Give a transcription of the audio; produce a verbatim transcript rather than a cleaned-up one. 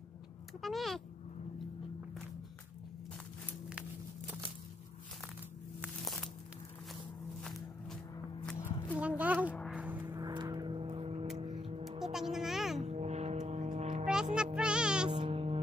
Matamis. Ayan guys. Kita nyo naman. Fresh na fresh.